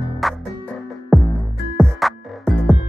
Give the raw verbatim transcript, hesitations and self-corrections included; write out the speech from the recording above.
(no speech)